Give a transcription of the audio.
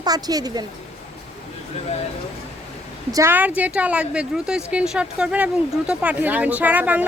পাঠিয়ে দিবেন। যার যেটা লাগবে দ্রুত স্ক্রিনশট করবেন এবং দ্রুত পাঠিয়ে দিবেন। সারা বাংলা।